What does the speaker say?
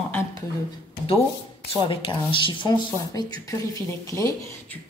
Un peu d'eau, soit avec un chiffon, soit avec, tu purifies les clés, tu.